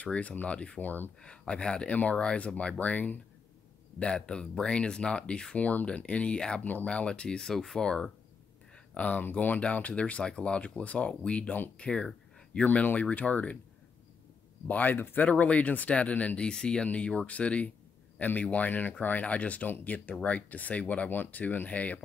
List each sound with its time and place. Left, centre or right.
0.0 s speech: left
1.2 s speech: centre
8.9 s speech: left
14.7 s speech: left